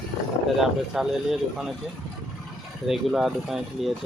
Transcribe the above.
અત્યારે આપણે ચા લઈ લઈએ દુકાનેથી, રેગ્યુલર આ દુકાનેથી લઈએ છીએ.